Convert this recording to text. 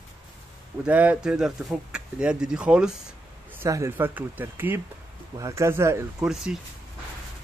وده تقدر تفك اليد دي خالص، سهل الفك والتركيب. وهكذا الكرسي.